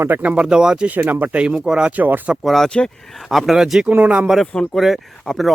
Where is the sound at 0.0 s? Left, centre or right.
Right.